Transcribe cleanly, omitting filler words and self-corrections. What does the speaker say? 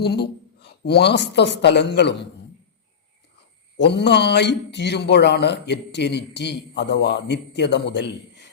മൂന്ന് വാസ്തസ്ഥലങ്ങളും ഒന്നായി തീരുമ്പോഴാണ് എറ്റേണിറ്റി അഥവാ നിത്യത മുതൽ.